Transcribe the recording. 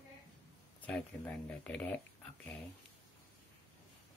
Chai banda tede, okay.